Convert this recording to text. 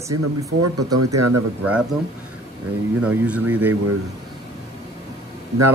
Seen them before, but the only thing I never grabbed them. And, you know, usually they were not.